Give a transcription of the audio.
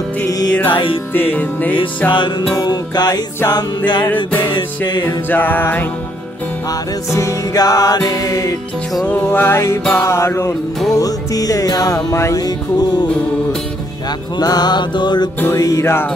রাইতে নেশার নৌকায় চাঁদের দেশে যায়, আর সিগারেট ছোঁয়াই বারণ বলতি রে আমায় খুব, এখন আদর কইরা।